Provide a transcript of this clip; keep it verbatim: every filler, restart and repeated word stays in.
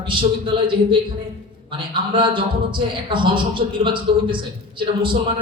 বিশ্ববিদ্যালয় যেহেতু এখানে মানে আমরা যখন হচ্ছে একটা হল সংসদ নির্বাচিত হইতেছে, সেটা মুসলমানের।